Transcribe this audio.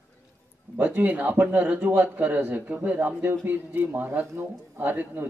ભજવીને આપણને રજૂઆત કરે છે કે ભાઈ રામદેવ પીરજી મહારાજનું આ રીતનું.